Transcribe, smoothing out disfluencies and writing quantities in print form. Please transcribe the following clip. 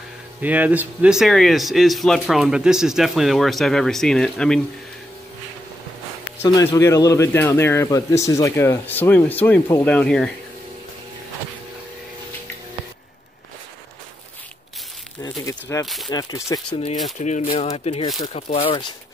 Yeah, this area is flood prone, but this is definitely the worst I've ever seen it. I mean, sometimes we'll get a little bit down there, but this is like a swimming pool down here. I think it's after 6 in the afternoon now. I've been here for a couple hours.